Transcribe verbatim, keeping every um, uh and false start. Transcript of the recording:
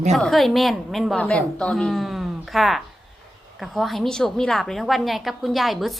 มันเคยแม่นแม่นบ่ แม่นต่อวิ อืมค่ะ ก็ขอให้มีโชคมีลาภในรางวัลใหญ่กับคุณยายเบิด